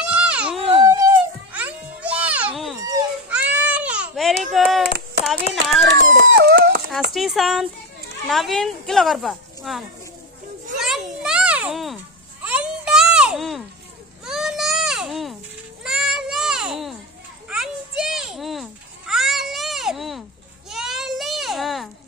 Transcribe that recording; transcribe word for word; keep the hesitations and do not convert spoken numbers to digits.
ம் ம் very good. Kavin ஆறு மூடு. ஆ, ஸ்ரீசாந்த், நவீன் கீழே உட்காருப்பா. ஆ ம் ம் ம் ம் ம் ம் ஆ.